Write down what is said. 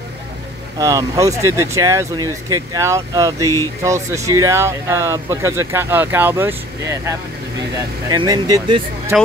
Hosted the Chaz when he was kicked out of the Tulsa Shootout because of Kyle Busch. Yeah, it happened to be that. And then did this.